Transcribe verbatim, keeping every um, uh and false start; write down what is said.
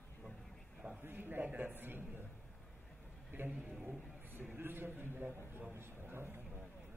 Donc, par Feel Like Dancing, Galileo, c'est le deuxième Feel Like que nous avons vu ce matin.